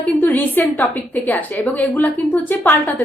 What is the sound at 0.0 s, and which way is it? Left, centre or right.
A woman's voice, left.